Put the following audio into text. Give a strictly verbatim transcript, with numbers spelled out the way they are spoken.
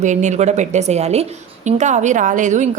వేడి నీళ్ళు కూడా పెట్టేసేయాలి. ఇంకా అవి రాలేదు. ఇంకా.